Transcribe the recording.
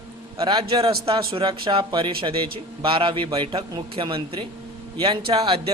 राज्य रस्ता सुरक्षा परिषदेची 12वी बैठक मुख्यमंत्री यांच्या.